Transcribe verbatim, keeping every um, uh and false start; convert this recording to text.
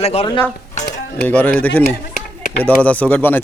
এই ঘরের দেখেন নি, এই দরজা চৌকাঠ বানাই।